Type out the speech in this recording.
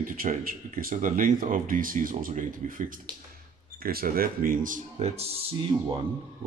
To change. Okay, so the length of DC is also going to be fixed. Okay, so that means that C1